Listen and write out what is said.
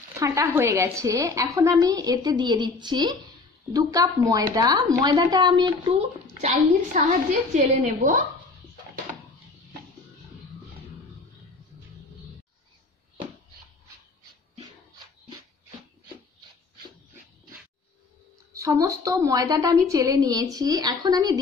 ফাটা হয়ে গেছে। এখন আমি এতে দিয়ে দিচ্ছি 2 কাপ ময়দা। ময়দাটা আমি একটু চালনির সাহায্যে চেলে নেব। সমস্ত ময়দাটা আমি চেলে নিয়েছি। এখন আমি